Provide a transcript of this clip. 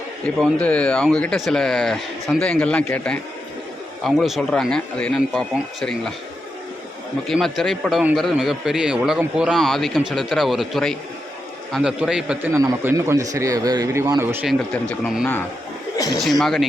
இப்போ வந்து அவங்கக்கிட்ட சில சந்தேகங்கள்லாம் கேட்டேன், அவங்களும் சொல்கிறாங்க. அது என்னென்னு பார்ப்போம், சரிங்களா? முக்கியமாக திரைப்படங்கிறது மிகப்பெரிய உலகம் பூரா ஆதிக்கம் செலுத்துகிற ஒரு துறை. அந்த துறையை பற்றி நமக்கு இன்னும் கொஞ்சம் சிறிய விரிவான விஷயங்கள் தெரிஞ்சுக்கணும்னா நிச்சயமாக.